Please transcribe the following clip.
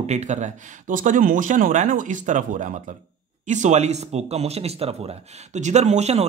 Rotate कर रहा है, तो उसका जो मोशन हो रहा है ना वो इस तरफ हो रहा है, मतलब इस वाली स्पोक का मोशन इस तरफ हो रहा है। तो जिधर मोशन हो